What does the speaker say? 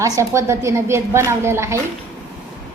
अशा पद्धतीनं बेत बनवलेला आहे.